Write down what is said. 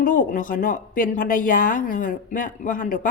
ลูกเนาะค่ะเนาะ เป็นภรรยานะคะ แม่ว่าหั้นเถาะ